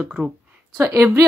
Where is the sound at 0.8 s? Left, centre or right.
Right.